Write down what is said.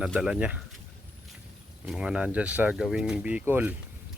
Nadala niya. Yung mga nandyan sa gawing Bicol.